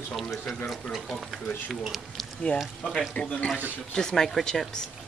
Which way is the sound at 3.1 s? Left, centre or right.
Left.